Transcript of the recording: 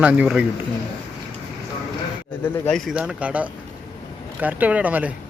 500 രൂപ കിട്ടും. ഇല്ലല്ലേ ഗൈസ്, ഇതാണ് കട. കറക്റ്റ് എവിടെയാണ് മലേ?